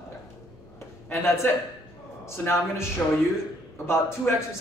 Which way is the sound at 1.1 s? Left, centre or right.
Left.